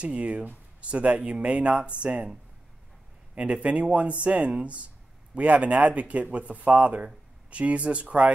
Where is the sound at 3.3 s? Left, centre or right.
Right.